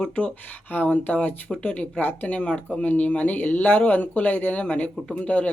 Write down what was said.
ಬಿಟ್ಟು ಒಂಥವ ಹಚ್ಬಿಟ್ಟು ನೀವು ಪ್ರಾರ್ಥನೆ ಮಾಡ್ಕೊಂಬನ್ನಿ. ಮನೆ ಎಲ್ಲರೂ ಅನುಕೂಲ ಇದೆ ಅಂದರೆ ಮನೆ ಕುಟುಂಬದವ್ರು.